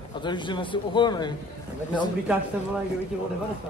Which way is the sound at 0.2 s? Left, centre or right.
Centre.